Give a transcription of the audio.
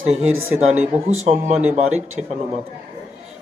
স্নেহের সে দানে বহু সম্মানে বারেক ঠেকানো মাথা।